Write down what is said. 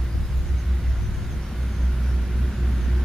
(no speech)